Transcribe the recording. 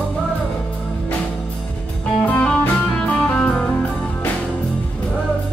(no speech)